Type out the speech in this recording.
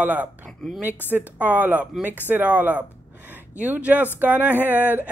Up. Mix it all up. Mix it all up. You just gone ahead.